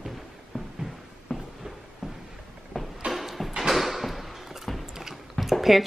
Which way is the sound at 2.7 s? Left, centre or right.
Centre.